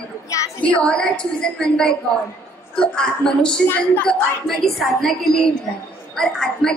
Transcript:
We all are chosen one by God. तो मनुष्य जन्म तो आत्मा की साधना के लिए ही मिला है और आत्मा।